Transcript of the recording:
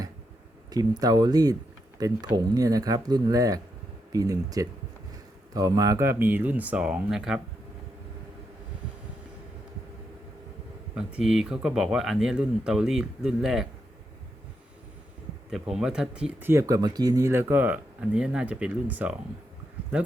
พิมพ์เตารีดเป็นผงเนี่ยนะครับ รุ่นแรกปี 17 ต่อมาก็มีรุ่น 2 นะครับ บางทีเขาก็บอกว่าอันนี้รุ่นเตารีดรุ่นแรก แต่ผมว่าถ้าเทียบกับเมื่อกี้นี้แล้วก็อันนี้น่าจะเป็นรุ่น 2 แล้ว